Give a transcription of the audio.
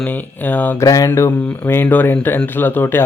Grand main door ఎంట్రన్స్లతోటి.